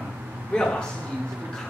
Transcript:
不要把事情这个扛。